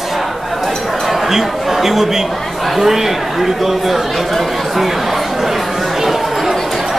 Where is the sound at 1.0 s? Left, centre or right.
Centre.